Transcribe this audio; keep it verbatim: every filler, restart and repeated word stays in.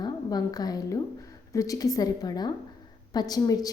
వంకాయలు, రుచికి సరిపడా పచ్చిమిర్చి.